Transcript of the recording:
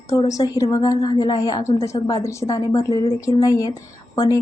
थोडंसं हिरवंगार झालेलं आहे, अजून त्याच्यात बाजरीचे दाणे भरलेले देखील नाही आहेत, पण एक.